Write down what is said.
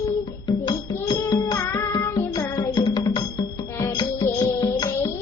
தீக்கினில் ஆயும் ஆயும் அடியேனை.